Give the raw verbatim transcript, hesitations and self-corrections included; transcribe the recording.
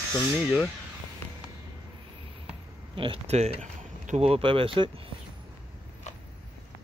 Tornillo, ¿eh? Este tubo de P V C.